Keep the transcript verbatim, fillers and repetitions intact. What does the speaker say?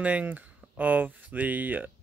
Morning of the